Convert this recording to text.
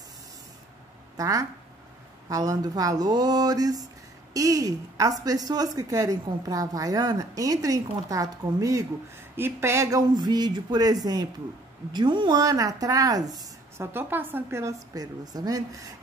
Tá? Falando valores. E as pessoas que querem comprar Havaiana, entrem em contato comigo e pegam um vídeo, por exemplo, de um ano atrás. Só tô passando pelas pérolas, tá vendo?